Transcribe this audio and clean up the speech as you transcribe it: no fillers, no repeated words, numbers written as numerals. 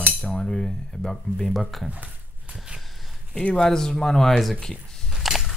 Então ele é bem bacana. E vários manuais aqui.